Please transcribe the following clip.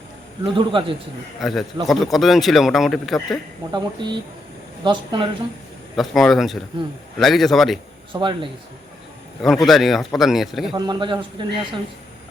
লুধুর কাছে ছিল। আচ্ছা, কতজন ছিল মোটামুটি পিক আপতে? মোটামুটি 10-15 জন। 10-15 জন ছিল। হুম। লাগিয়েছে সবারই? সবারই লেগেছে। এখন কোথায় নিয়ে হাসপাতাল নিয়ে এসেছে নাকি? এখন মানবাজার হসপিটাল নিয়ে আসা হয়েছে।